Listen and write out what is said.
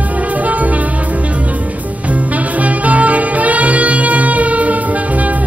(no speech)